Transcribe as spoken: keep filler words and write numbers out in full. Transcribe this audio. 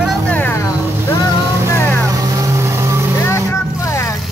On down, shut on down. Checkered flag.